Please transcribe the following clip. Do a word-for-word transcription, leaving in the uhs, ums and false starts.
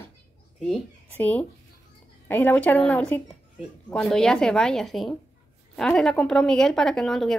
Sí. Sí. Ahí se la voy a echar en una bolsita. Sí. Cuando ya se vaya, sí. Ah, se la compró Miguel para que no anduviera.